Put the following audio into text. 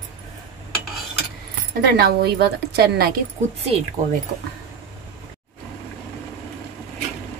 ಅಂದರೆ ನಾವು ಇವಾಗ ಚೆನ್ನಾಗಿ ಕುದಿಸಿ ಇಟ್ಕೋಬೇಕು.